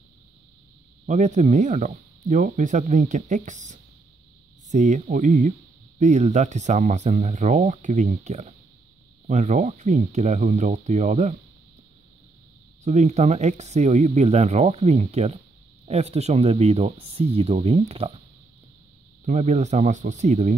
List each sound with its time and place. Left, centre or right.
1.0 s speech: right
12.8 s speech: right
19.2 s speech: right